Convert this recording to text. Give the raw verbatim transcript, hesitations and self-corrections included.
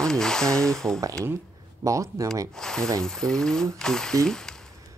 Những cái phụ bản boss nè bạn, để bạn cứ khiêu chiến.